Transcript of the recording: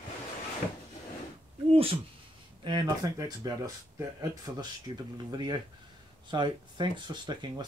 Awesome. And I think that's about it for this stupid little video. So thanks for sticking with